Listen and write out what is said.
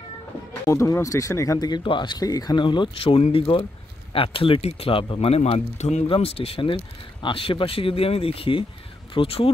Madhyamgram station, এখান থেকে একটু আসলে এখানে হলো চণ্ডীগড় অ্যাথলেটিক ক্লাব। মানে মধ্যমগ্রাম স্টেশনের আশেপাশে যদি আমি দেখি প্রচুর।